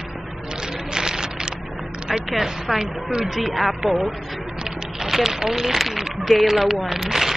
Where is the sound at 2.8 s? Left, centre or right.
Right.